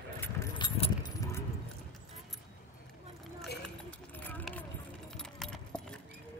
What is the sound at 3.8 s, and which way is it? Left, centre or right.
Clip-clop, centre.